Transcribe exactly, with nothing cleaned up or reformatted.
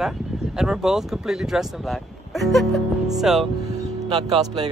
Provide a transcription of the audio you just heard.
And we're both completely dressed in black. So, not cosplay.